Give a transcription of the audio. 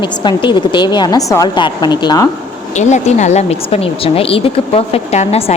Mix பண்ணிட்டு இதுக்கு தேவையான சால்ட் ஆட் பண்ணிக்கலாம். எல்லாத்தையும் நல்லா மிக்ஸ் பண்ணி விட்டுருங்க. இதுக்கு பர்ஃபெக்டான.